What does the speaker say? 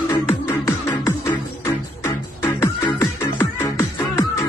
(no speech)